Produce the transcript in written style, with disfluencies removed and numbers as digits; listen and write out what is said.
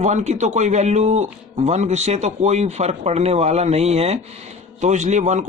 1 की तो कोई वैल्यू, 1 से तो कोई फर्क पड़ने वाला नहीं है, तो इसलिए 1 को।